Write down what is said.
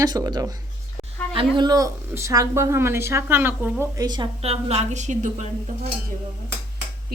আসো, যাও। আমি হলো শাক বাঘা মানে শাক রান্না করব। এই শাকটা হলো আগে সিদ্ধ করে নিতে হয় যেভাবে।